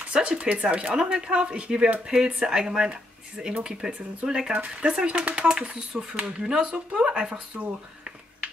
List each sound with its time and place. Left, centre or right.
0.1 s speech: centre